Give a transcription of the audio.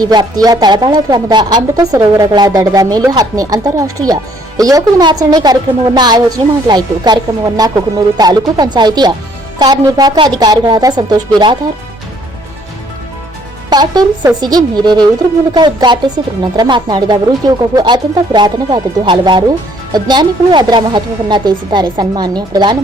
ವ್ಯಾಪ್ತಿಯ ತಳಬಾಳ ಗ್ರಾಮದ ಅಮೃತ ಸರೋವರಗಳ ದಡದ ಮೇಲೆ 10ನೇ ಅಂತಾರಾಷ್ಟ್ರೀಯ ಯೋಗ ದಿನಾಚರಣೆ ಕಾರ್ಯಕ್ರಮವನ್ನು ಆಯೋಜನೆ ಮಾಡಲಾಯಿತು. ಕಾರ್ಯಕ್ರಮವನ್ನು ಕುಕನೂರು ತಾಲೂಕು ಪಂಚಾಯಿತಿಯ ಕಾರ್ಯನಿರ್ವಾಹಕ ಅಧಿಕಾರಿಗಳಾದ ಸಂತೋಷ್ ಬಿರಾದಾರ್ ಪಾಟೀಲ್ ಸಸಿಗೆ ನೀರೆರೆಯುವುದರ ಮೂಲಕ ಉದ್ಘಾಟಿಸಿದರು. ನಂತರ ಮಾತನಾಡಿದ ಅವರು, ಯೋಗವು ಅತ್ಯಂತ ಪುರಾತನವಾದದ್ದು. ಹಲವಾರು ಜ್ಞಾನಿಗಳು ಅದರ ಮಹತ್ವವನ್ನು ತಿಳಿಸಿದ್ದಾರೆ. ಸನ್ಮಾನ್ಯ ಪ್ರಧಾನ.